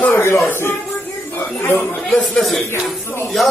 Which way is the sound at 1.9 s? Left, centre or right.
Centre.